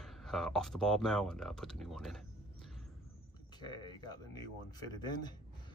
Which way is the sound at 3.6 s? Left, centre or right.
Centre.